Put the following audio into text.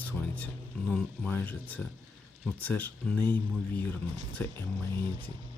Сонця. Ну майже це. Ну це ж неймовірно, це amazing.